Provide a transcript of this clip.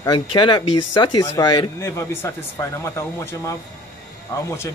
And cannot be satisfied. And dem can never be satisfied, no matter how much dem have, or how much dem